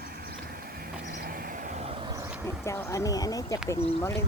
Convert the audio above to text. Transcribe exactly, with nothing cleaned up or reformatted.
เจ้าอันนี้อันนี้จะเป็นบริ